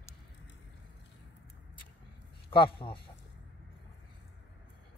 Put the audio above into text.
Kassassa.